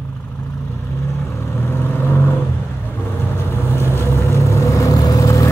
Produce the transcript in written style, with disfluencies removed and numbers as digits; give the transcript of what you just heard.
(no speech)